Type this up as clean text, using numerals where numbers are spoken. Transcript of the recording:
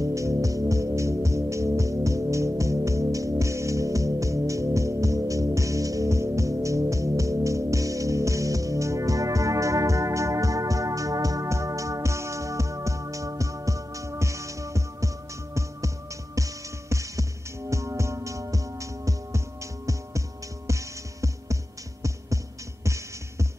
(no speech)